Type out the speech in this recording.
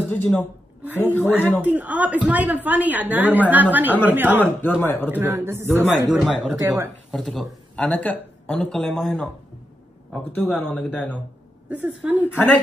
Did you know? Why are you acting up? It's not even funny, Adnan. It's not funny. Leave me alone. Amar, gabar maayo, horta go. No, this is so Gabar maayo, gabar maayo, horta go. Okay, what? Horta go. Anaka anu kale mahayno. Waa ku tugaan oo naga daayno. This is funny to me.